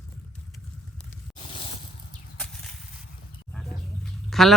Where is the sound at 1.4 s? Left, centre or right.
Centre.